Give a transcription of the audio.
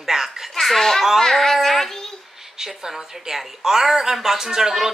Back. So she had fun with her daddy. Our unboxings are a little